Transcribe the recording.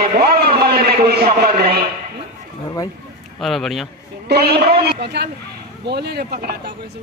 Ball और बल्ले में कोई संपर्क नहीं। और भाई और बढ़िया। तो बोले रे पकड़ाता।